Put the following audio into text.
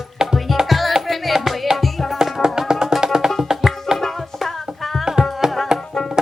ওই কালার প্রেমে হয়ে দিওয়ানা। কৃষ্ণ সখা।